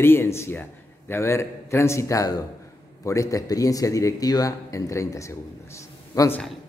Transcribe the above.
Experiencia de haber transitado por esta experiencia directiva en 30 segundos. Gonzalo.